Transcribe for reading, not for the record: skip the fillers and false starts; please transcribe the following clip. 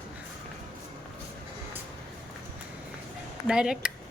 Direct.